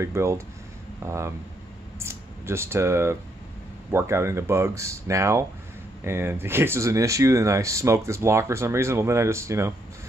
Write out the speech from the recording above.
Build, just to work out any of the bugs now. And in case there's an issue and I smoke this block for some reason, well then I just, you know,